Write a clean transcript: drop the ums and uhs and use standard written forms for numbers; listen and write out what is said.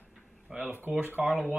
Well, of course, Carla